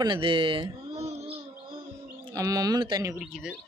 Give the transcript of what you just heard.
பண்ணுது? அம்மம்னு தண்ணி குடிக்குது.